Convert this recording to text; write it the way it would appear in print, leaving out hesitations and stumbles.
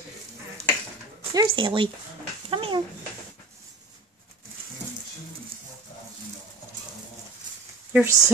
You're silly. Come here. You're so